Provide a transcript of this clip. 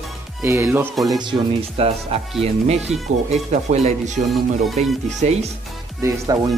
los coleccionistas aquí en México. Esta fue la edición número 26 de esta bonita.